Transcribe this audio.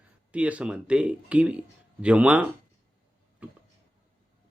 ती असं म्हणते की जेव्हा